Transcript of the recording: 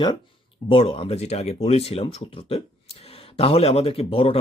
বড়, আমরা যেটা আগে পড়েছিলাম সূত্রতে। তাহলে আমাদেরকে বড়টা।